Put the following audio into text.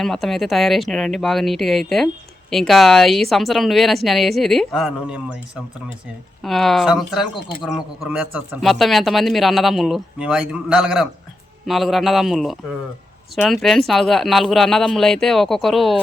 మొత్తం అయితే తయారు చేసినాడండి బాగా నీట్గా అయితే. ఇంకా ఈ సంవత్సరం నువ్వే నచ్చిన వేసేది? నూనె అమ్మ ఈ సంవత్సరం వేసేది. సంవత్సరానికి ఒక్కొక్కరు ఒక్కొక్కరు మేచ్చొచ్చు. మొత్తం ఎంతమంది మీరు అన్నదమ్ముళ్ళు? మేము ఐదు, నలుగురం. నలుగురు అన్నదమ్ముళ్ళు. చూడండి ఫ్రెండ్స్, నలుగురు అన్నదమ్ములు అయితే ఒక్కొక్కరు.